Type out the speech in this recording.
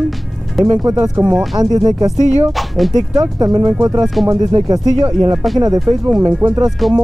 Ahí me encuentras como Andy Snake Castillo. En TikTok también me encuentras como Andy Snake Castillo. Y en la página de Facebook me encuentras como